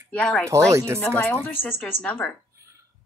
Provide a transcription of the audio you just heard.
Yeah, right. Totally like you know my disgusting. older sister's number.